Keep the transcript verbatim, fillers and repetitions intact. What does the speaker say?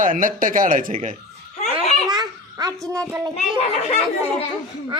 नकट काढायचंय काय? आजी नाही बोलायची.